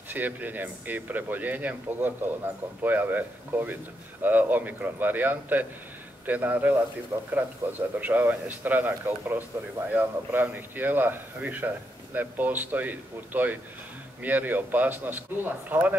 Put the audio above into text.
Cijepljenjem i preboljenjem, pogotovo nakon pojave COVID omikron varijante, te na relativno kratko zadržavanje stranaka u prostorima javno-pravnih tijela, više ne postoji u toj mjeri opasnost. Pa one